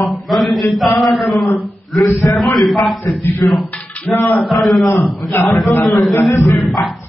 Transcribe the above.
Le serment et le pacte, c'est différent. On dit après, c'est un pacte.